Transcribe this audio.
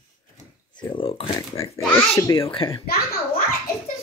See a little crack back there. It should be okay. Grandma, what is this?